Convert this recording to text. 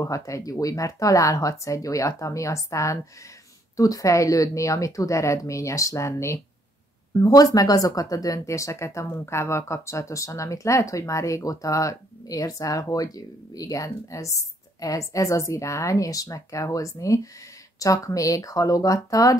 Egy új, mert találhatsz egy olyat, ami aztán tud fejlődni, ami tud eredményes lenni. Hozd meg azokat a döntéseket a munkával kapcsolatosan, amit lehet, hogy már régóta érzel, hogy igen, ez az irány, és meg kell hozni, csak még halogattad.